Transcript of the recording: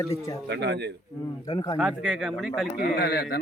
Karthikeya company కలికి.